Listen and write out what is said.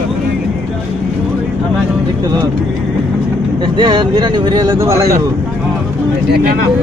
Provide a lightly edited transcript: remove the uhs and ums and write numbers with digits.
দেখতে দেখেন বিরিয়ানি ফিরিয়ে তো ভালো লাগবে।